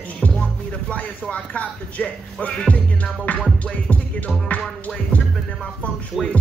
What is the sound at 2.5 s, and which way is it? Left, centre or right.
Music, centre.